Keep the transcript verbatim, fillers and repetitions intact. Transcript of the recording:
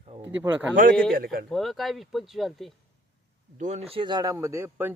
किती फळं खाल्ले? फळ किती आले काढले? फळ काय वीस पंचवीस आले ते. दोनशे झाडामध्ये.